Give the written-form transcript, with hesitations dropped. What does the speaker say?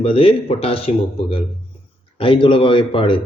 என்பது பொட்டாசியம் உப்புகள். ஐந்துலக வகைப்பாடு.